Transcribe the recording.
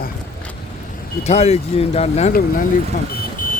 ရထားတွေကြည့်ရင်ဒါလမ်းဆုံလမ်းလေးခွက်။